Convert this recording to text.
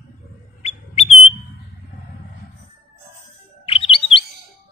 (no speech)